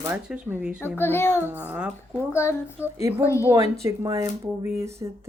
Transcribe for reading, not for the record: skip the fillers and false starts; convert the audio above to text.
Бачиш, ми вішаємо на шапку. І бомбончик маємо повісити.